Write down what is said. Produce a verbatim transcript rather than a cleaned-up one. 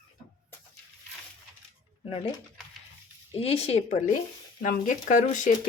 ನೋಡಿ, ಈ ಶೇಪಲ್ಲಿ ನಮಗೆ ಕರ್ವ್ ಶೇಪ್.